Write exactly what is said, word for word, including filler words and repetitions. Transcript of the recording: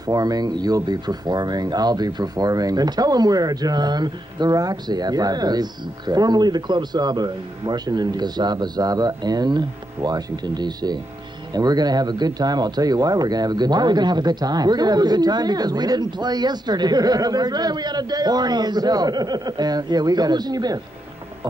Performing, you'll be performing, I'll be performing. And tell them where, John. The Roxy, if yes. I believe correctly. Formerly the Club Saba in Washington, D C. Gazaba Zaba in Washington, D C. And we're going to have a good time. I'll tell you why we're going to have a good time. Why are we going to have a good time? We're going to have a good time because we didn't play yesterday. That's right, we had a day off. horny As hell. And yeah, we got Who's in your band?